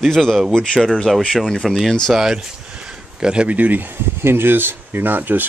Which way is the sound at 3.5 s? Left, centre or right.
Right.